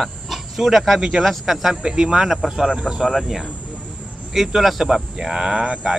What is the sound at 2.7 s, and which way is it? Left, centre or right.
Speech, right.